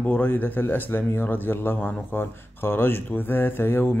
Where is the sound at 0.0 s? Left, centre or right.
Left.